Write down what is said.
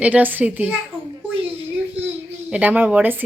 এটা স্মৃতি, এটা আমার বরের।